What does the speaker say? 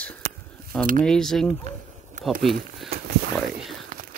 Amazing puppy play.